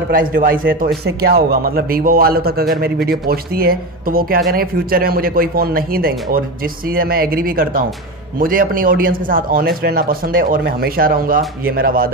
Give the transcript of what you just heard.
Price device है। तो इससे क्या होगा, मतलब वीवो वालों तक अगर मेरी वीडियो पहुंचती है तो वो क्या करेंगे, फ्यूचर में मुझे कोई फ़ोन नहीं देंगे। और जिस चीज़ मैं एग्री भी करता हूँ, मुझे अपनी ऑडियंस के साथ ऑनेस्ट रहना पसंद है और मैं हमेशा रहूँगा, ये मेरा वादा।